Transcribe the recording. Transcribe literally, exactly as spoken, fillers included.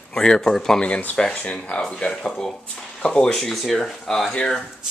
We're here for a plumbing inspection. Uh, we got a couple couple issues here. Uh, here.